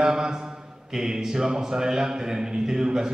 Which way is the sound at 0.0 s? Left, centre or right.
Centre.